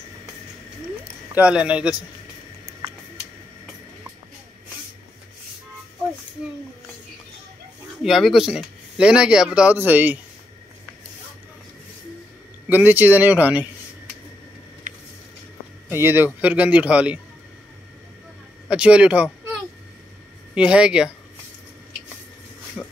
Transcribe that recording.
क्या लेना है इधर से? यहाँ भी कुछ नहीं लेना। क्या बताओ तो सही। गंदी चीज़ें नहीं उठानी। ये देखो फिर गंदी उठा ली, अच्छी वाली उठाओ। ये है क्या?